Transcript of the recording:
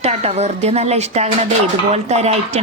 ഇഷ്ടാട്ടോ, വെറുതെ നല്ല ഇഷ്ടാകണതേ ഇതുപോലത്തെ ഒരു ഐറ്റം.